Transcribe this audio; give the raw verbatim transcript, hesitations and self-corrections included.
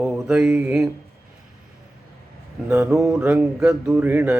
நனு ரங்கதுரிண.